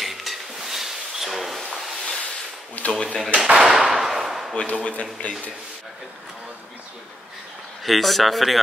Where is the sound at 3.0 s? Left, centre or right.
Left.